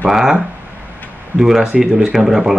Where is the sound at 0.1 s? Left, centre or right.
Centre.